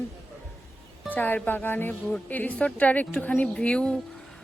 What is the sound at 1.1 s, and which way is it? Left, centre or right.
Speech, left.